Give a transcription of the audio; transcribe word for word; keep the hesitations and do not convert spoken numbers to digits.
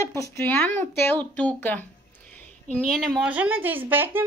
Постоянно те от тука. И ние не можем да избегнем.